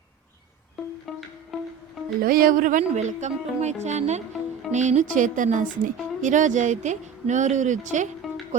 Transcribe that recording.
Hello everyone, welcome to my channel. నేను చేతనాసిని. ఈరోజు అయితే నోరూరిచ్చే.